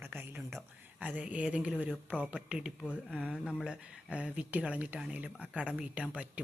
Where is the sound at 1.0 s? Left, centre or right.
Right.